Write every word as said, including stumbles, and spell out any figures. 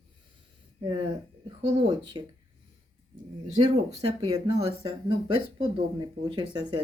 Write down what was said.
Е, холодчик, жирок, все поєдналося, ну, безподобний получився.